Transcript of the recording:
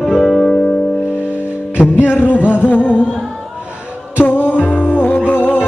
Que me ha robado todo.